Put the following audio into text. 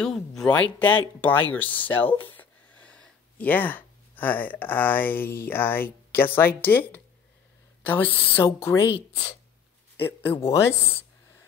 You write that by yourself? Yeah, I guess I did. That was so great. It was?